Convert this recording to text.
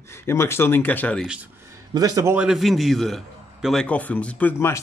É uma questão de encaixar isto. Mas esta bola era vendida pela Ecofilmes e depois mais